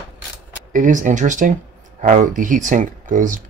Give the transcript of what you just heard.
It is interesting how the heatsink goes